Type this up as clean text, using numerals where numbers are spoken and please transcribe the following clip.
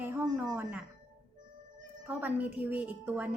ห้องนอนน่ะ เพราะมันมีทีวีอีกตัว